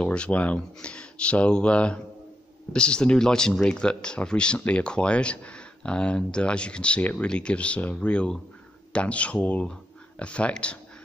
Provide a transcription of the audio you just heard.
As well. So this is the new lighting rig that I've recently acquired, and as you can see, it really gives a real dance hall effect.